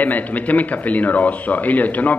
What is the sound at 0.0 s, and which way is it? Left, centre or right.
Speech, left.